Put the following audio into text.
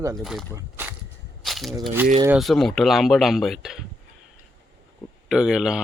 झालं ते पण. हे असं मोठं लांबट आंबा आहेत. कुठं गेला?